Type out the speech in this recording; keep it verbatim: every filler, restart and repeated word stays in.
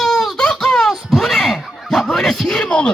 Dokuz. Bu ne? Ya böyle sihir mi olur?